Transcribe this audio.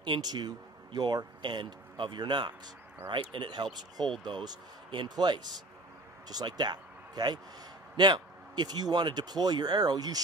into your end of your nocks, all right? And it helps hold those in place, just like that, okay? Now, if you want to deploy your arrow, you